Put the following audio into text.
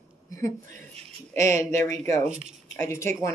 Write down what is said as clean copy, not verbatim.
And there we go. I just take one.